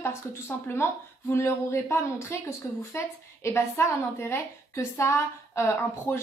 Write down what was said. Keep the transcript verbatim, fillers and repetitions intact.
Parce que tout simplement, vous ne leur aurez pas montré que ce que vous faites, eh ben, ça a un intérêt, que ça a euh, un projet.